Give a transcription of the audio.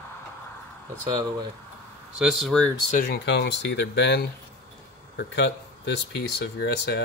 That's out of the way. So this is where your decision comes to either bend or cut this piece of your SAI.